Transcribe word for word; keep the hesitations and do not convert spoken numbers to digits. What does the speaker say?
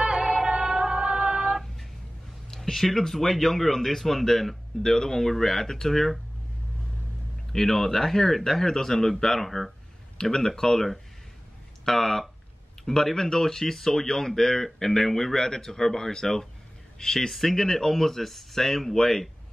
She looks way younger on this one than the other one we reacted to here. You know, that hair, that hair doesn't look bad on her. Even the color. Uh, but even though she's so young there, and then we reacted to her by herself, she's singing it almost the same way.